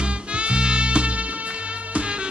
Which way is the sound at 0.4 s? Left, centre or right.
Right.